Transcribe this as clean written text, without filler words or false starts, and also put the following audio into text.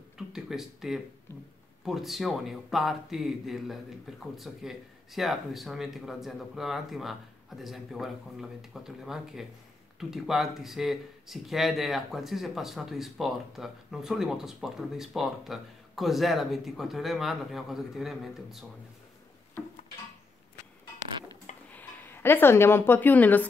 Tutte queste porzioni o parti del percorso che sia professionalmente con l'azienda ho portato avanti, ma ad esempio ora con la 24 Le Mans, che tutti quanti, se si chiede a qualsiasi appassionato di sport, non solo di motorsport, ma di sport, cos'è la 24 Le Mans, la prima cosa che ti viene in mente è un sogno. Adesso andiamo un po' più nello